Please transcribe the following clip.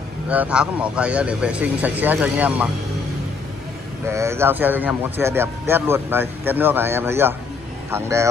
Tháo cái mỏ cày ra để vệ sinh sạch sẽ cho anh em mà. Để giao xe cho anh em một con xe đẹp đét luôn. Đây, két nước này anh em thấy chưa? Thẳng đều.